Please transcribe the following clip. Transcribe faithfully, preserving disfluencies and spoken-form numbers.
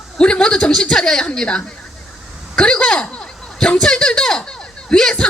우리 모두 정신 차려야 합니다. 그리고 경찰들도 위에 상